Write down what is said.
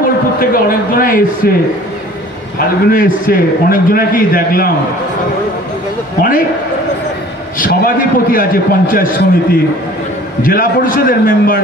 বোলপুর থেকে অনেকজনাই এসছে, ফাল্গুনে এসছে, অনেকজনাকেই দেখলাম। অনেক সভাধিপতি আছে পঞ্চায়েত সমিতির, জেলা পরিষদের মেম্বার।